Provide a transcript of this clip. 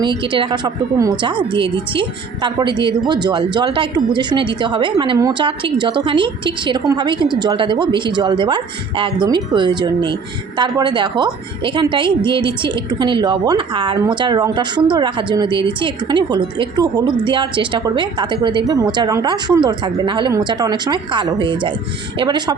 আমি কেটে রাখা সবটুকু মোচা দিয়ে দিচ্ছি। তারপরে দিয়ে দেবো জল। জলটা একটু বুঝে শুনে দিতে হবে, মানে মোচা ঠিক যতখানি ঠিক সেরকমভাবেই কিন্তু জলটা দেবো, বেশি জল দেওয়ার একদমই প্রয়োজন নেই। তারপরে দেখো এখানটাই দিয়ে দিচ্ছি একটুখানি লবণ, আর মোচার রঙটা সুন্দর রাখার জন্য দিয়ে দিচ্ছি একটুখানি হলুদ। একটু হলুদ দেওয়ার চেষ্টা করবে, তাতে করে দেখবে মোচার রঙটা সুন্দর থাকবে, না হলে মোচাটা অনেক সময় কালো হয়ে যায়। এবারে সব।